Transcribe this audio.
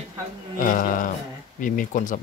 វាមានគុណសម្